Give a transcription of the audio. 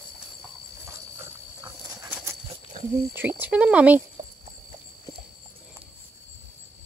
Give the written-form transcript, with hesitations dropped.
Treats for the mummy.